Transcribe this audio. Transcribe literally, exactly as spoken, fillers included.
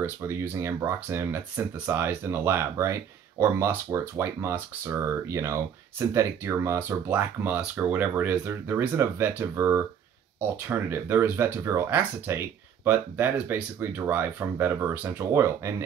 Where they're using ambroxan that's synthesized in the lab, right? Or musk where it's white musks or, you know, synthetic deer musk or black musk or whatever it is. There, there isn't a vetiver alternative. There is vetiveryl acetate, but that is basically derived from vetiver essential oil. And